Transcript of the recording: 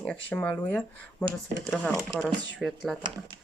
Jak się maluje. Może sobie trochę oko rozświetlę tak.